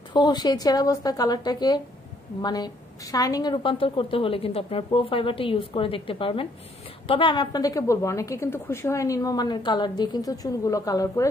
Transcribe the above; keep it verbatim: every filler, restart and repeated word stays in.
তো সেই ছেঁড়া বস্তা কালারটাকে মানে শাইনিংয়ে রূপান্তর করতে হলে কিন্তু আপনার প্রো ফাইবারটা ইউজ করে দেখতে পারবেন। তবে আমি আপনাদেরকে বলবো, অনেকে কিন্তু খুশি হয়ে নিম্নমানের কালার দিয়ে কিন্তু চুলগুলো কালার করে।